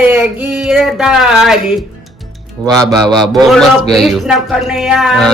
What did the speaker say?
ગીરધારી. વાહ બા વાહ, બહુ મસ્ત ગાયું. કૃષ્ણ કનૈયા.